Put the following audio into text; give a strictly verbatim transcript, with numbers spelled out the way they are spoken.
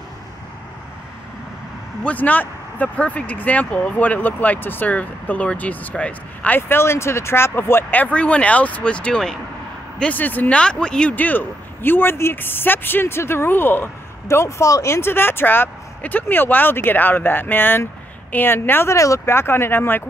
Was not the perfect example of what it looked like to serve the Lord Jesus Christ. I fell into the trap of what everyone else was doing. This is not what you do. You are the exception to the rule. Don't fall into that trap. It took me a while to get out of that, man. And now that I look back on it, I'm like,